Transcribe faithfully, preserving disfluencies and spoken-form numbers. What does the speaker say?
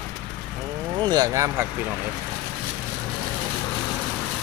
เนื้องามคักพี่น้องเอ้ย